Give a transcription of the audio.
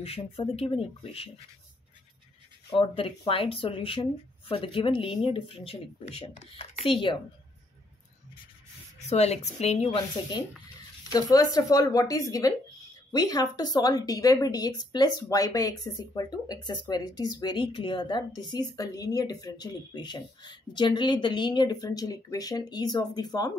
For the given equation, or the required solution for the given linear differential equation. See here. So I'll explain you once again. So first of all, what is given? We have to solve dy by dx plus y by x is equal to x square. It is very clear that this is a linear differential equation. Generally, the linear differential equation is of the form